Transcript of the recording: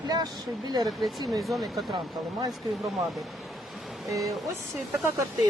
Пляж біля рекреаційної зони Катранка Лиманської громади. Ось така картина.